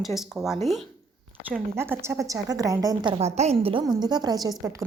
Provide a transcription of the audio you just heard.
చేసుకోవాలి. చూడండి, ఇలా కచ్చాపచ్చాగా గ్రైండ్ అయిన తర్వాత ఇందులో ముందుగా ఫ్రై చేసి పెట్టుకున్న